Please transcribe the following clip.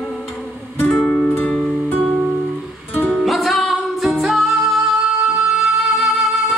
Ma tanto, tanto.